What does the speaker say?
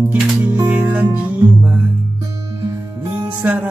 Kecil jiman. Ni.